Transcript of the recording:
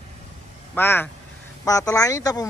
បាទតម្លៃនេះតែ